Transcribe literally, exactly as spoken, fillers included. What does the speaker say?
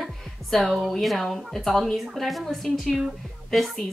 So, you know, it's all the music that I've been listening to this season.